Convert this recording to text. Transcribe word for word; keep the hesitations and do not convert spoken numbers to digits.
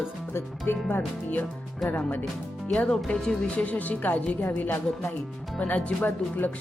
प्रत्येक भारतीय घरामध्ये. या रोपट्याची विशेष अशी काळजी घ्यावी लागत नाही, पण अजिबात दुर्लक्ष.